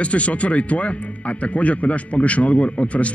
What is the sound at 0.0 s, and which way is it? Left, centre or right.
Speech, left.